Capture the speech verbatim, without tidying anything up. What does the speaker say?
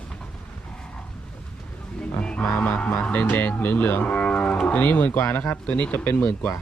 อ่ะมามามาแดงแดงเหลืองเหลืองๆตัวนี้หมื่นกว่านะครับ ตัวนี้จะเป็นหมื่นกว่า